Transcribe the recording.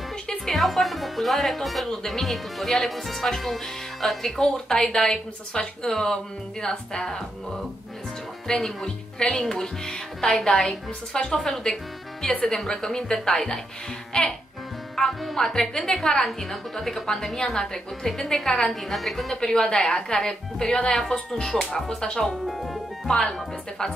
Știți că erau foarte populare tot felul de mini tutoriale, cum să-ți faci tu tricouri tie-dye, cum să-ți faci din astea, le zicem, traininguri tie-dye, cum să-ți faci tot felul de piese de îmbrăcăminte tie-dye. E, acum, trecând de carantină, cu toate că pandemia n-a trecut, trecând de carantină, trecând de perioada aia, care perioada aia a fost un șoc, a fost așa o palmă peste fața.